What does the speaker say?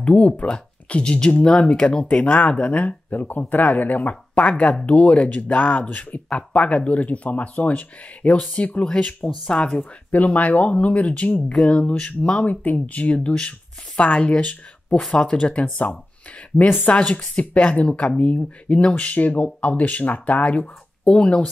Dupla, que de dinâmica não tem nada, né? Pelo contrário, ela é uma apagadora de dados, apagadora de informações, é o ciclo responsável pelo maior número de enganos, mal entendidos, falhas por falta de atenção. Mensagens que se perdem no caminho e não chegam ao destinatário ou não